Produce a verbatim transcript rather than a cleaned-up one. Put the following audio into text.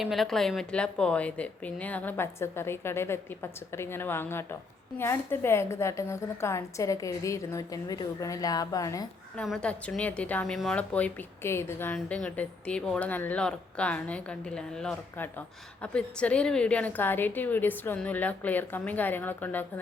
ടൈമിലെ ക്ലൈമറ്റിലാണ് പോയത്. പിന്നെ ഞങ്ങൾ പച്ചക്കറി കടയിലെത്തി പച്ചക്കറി ഇങ്ങനെ വാങ്ങാം കേട്ടോ. ഞാൻ എടുത്ത ബാഗ് ഇതാട്ടോ, നിങ്ങൾക്കൊന്ന് കാണിച്ചു തരാൻ കരുതി. ഇരുന്നൂറ്റൻപത് രൂപയാണ്, ലാഭമാണ്. നമ്മൾ തച്ചുണ്ണി എത്തിയിട്ട് ആമിമോളെ പോയി പിക്ക് ചെയ്ത് കണ്ട് ഇങ്ങോട്ട് എത്തി. ഓള് നല്ല ഉറക്കമാണ്, കണ്ടില്ല, നല്ല ഉറക്കാട്ടോ. അപ്പോൾ ചെറിയൊരു വീഡിയോ ആണ്, കാര്യമായിട്ട് വീഡിയോസിലൊന്നുമില്ല, ക്ലിയർ കമ്മിയും കാര്യങ്ങളൊക്കെ ഉണ്ടാക്കുന്നത്.